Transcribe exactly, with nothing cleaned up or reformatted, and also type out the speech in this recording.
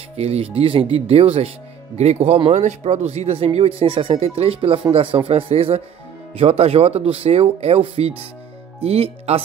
Que eles dizem de deusas greco-romanas, produzidas em mil oitocentos e sessenta e três pela Fundação Francesa J J do seu Elfitz e a